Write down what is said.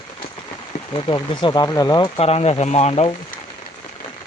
एक दिसत आपल्याला करांद्याचा मांडव.